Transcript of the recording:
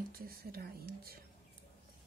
नीचे से 2.5 इंच।